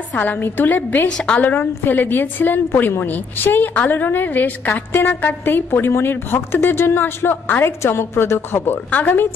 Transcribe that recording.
সালামি তুলে বেশ আলোড়ন ফেলে দিয়েছিলেন পরীমনি। সেই আলোড়নের রেশ কাটতে না কাটতেই পরীমনির ভক্তদের জন্য আসলো আরেক চমকপ্রদ খবর। আগামী